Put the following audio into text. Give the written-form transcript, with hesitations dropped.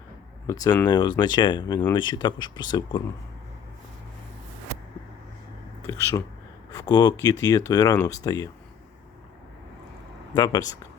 Но це не означає, він вночі також просив корму. Так що, в кого кіт є, той рано встає. Да, Персик?